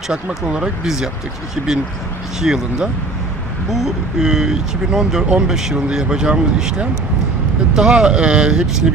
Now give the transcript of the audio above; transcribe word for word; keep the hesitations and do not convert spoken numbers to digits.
Çakmaklı olarak biz yaptık iki bin iki yılında. Bu iki bin on dört on beş yılında yapacağımız işlem daha hepsini